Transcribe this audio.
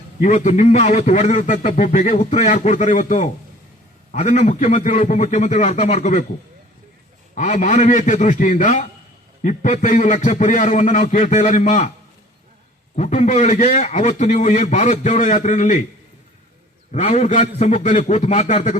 ಇವತ್ತು ನಿಮ್ಮ ಅವತ್ತು ಹೊಡೆದಿರತಕ್ಕಂಥ ಬೊಬ್ಬೆಗೆ ಉತ್ತರ ಯಾರು ಕೊಡ್ತಾರೆ ಇವತ್ತು? ಅದನ್ನ ಮುಖ್ಯಮಂತ್ರಿಗಳು, ಉಪಮುಖ್ಯಮಂತ್ರಿಗಳು ಅರ್ಥ ಮಾಡ್ಕೋಬೇಕು. ಆ ಮಾನವೀಯತೆ ದೃಷ್ಟಿಯಿಂದ 25 ಲಕ್ಷ ಪರಿಹಾರವನ್ನು ನಾವು ಕೇಳ್ತಾ ಇಲ್ಲ ನಿಮ್ಮ ಕುಟುಂಬಗಳಿಗೆ. ಅವತ್ತು ನೀವು ಏನ್ ಭಾರತ್ ಜೋಡೋ ಯಾತ್ರೆಯಲ್ಲಿ ರಾಹುಲ್ ಗಾಂಧಿ ಸಮ್ಮುಖದಲ್ಲಿ ಕೂತು ಮಾತನಾಡ್ತಕ್ಕಂಥ.